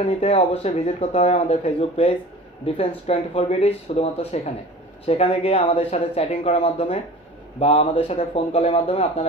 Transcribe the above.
নিতে অবশ্যই ভিজিট করতে হবে আমাদের Facebook page defence 24 BD, শুধুমাত্র সেখানে গিয়ে আমাদের সাথে চ্যাটিং করার মাধ্যমে বা আমাদের সাথে ফোন কলের মাধ্যমে আপনারা।